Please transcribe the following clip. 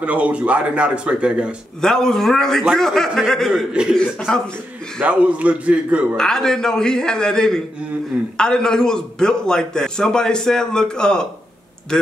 Gonna hold you. I did not expect that, guys. That was really good. Legit good. That was legit good, right? I didn't know he had that in him. I didn't know he was built like that. Somebody said, look up.